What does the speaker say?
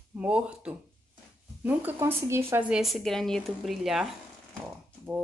Morto. Nunca consegui fazer esse granito brilhar. Ó, vou.